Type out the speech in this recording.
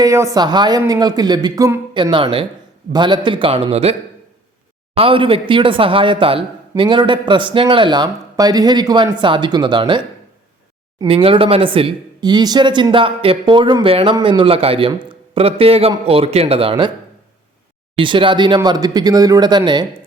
സഹായം നിങ്ങൾക്ക് ലഭിക്കും എന്നാണ് ഫലത്തിൽ കാണുന്നത്. ആ ഒരു വ്യക്തിയുടെ സഹായത്താൽ നിങ്ങളുടെ പ്രശ്നങ്ങളെല്ലാം പരിഹരിക്കുവാൻ സാധിക്കുന്നതാണ്. നിങ്ങളുടെ മനസ്സിൽ ഈശ്വരചിന്ത എപ്പോഴും വേണം എന്നുള്ള കാര്യം പ്രത്യേകം ഓർക്കേണ്ടതാണ്. ഈശ്വരാധീനം വർദ്ധിപ്പിക്കുന്നതിലൂടെ തന്നെ.